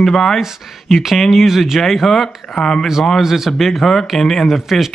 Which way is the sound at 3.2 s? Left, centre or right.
Centre.